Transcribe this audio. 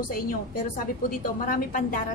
Sa inyo. Pero sabi po dito, marami pang darating.